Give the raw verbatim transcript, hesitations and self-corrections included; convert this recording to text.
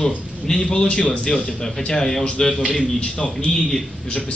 У меня не получилось сделать это, хотя я уже до этого времени читал книги, уже.